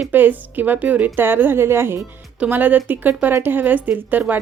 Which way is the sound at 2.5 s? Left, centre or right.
Right.